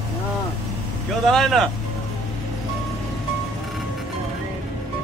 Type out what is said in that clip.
কেউ দাঁড়ায় না।